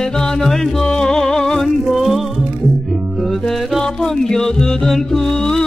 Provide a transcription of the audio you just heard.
내가 놀던 곳, 그대가 반겨주던 그.